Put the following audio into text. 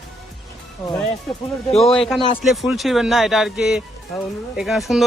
কেউ এখানে আসলে ফুল ছিঁড়বেন না, এটা আর কি এখানে সুন্দর।